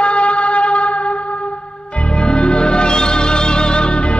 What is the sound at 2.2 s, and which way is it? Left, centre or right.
Music, left.